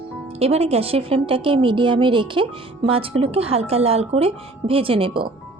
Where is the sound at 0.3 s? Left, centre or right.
Right.